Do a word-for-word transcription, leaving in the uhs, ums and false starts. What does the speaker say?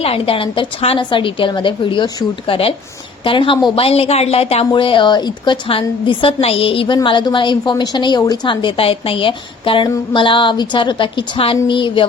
आणि त्यानंतर छान असा डिटेलमध्ये व्हिडिओ शूट करेल, कारण हा मोबाईलने काढला आहे, त्यामुळे अ, इतकं छान दिसत नाही आहे. इवन मला तुम्हाला इन्फॉर्मेशनही एवढी छान देता येत नाही आहे, कारण मला विचार होता की छान मी व्यव.